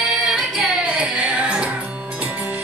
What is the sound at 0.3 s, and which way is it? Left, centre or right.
Music, centre.